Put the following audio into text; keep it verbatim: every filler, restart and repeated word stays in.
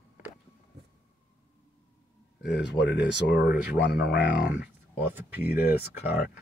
It is what it is. So we were just running around, orthopedist, car.